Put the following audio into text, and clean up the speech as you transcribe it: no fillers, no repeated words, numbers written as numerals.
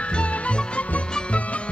(no speech)